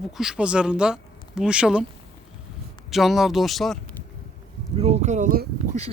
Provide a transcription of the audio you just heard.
Bu kuş pazarında buluşalım. Canlar dostlar. Birol Karalı kuş.